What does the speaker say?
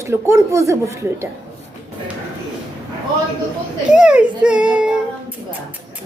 কোন পোজে বসলো এটা? কি হইছে?